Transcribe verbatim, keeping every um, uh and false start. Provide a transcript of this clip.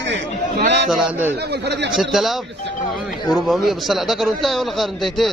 الصلاة على النبي. ستة آلاف وأربعمية بالصلاة. ذكروا انتهى ولا غير انتهيتين؟